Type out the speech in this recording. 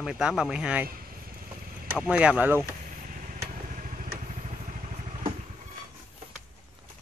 28 32. Ốc mới gam lại luôn.